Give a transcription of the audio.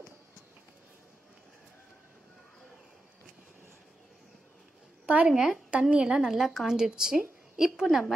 பாருங்கள், தண்ணியெல்லாம் நல்லா காஞ்சிடுச்சு. இப்போ நம்ம